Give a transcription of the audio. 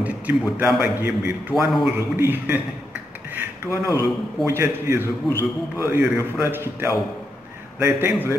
Timbotamba game iri, tiwanewo zvekudii, tiwanewo zvekukocha, zvekurefura tichitaura. Right, thanks very.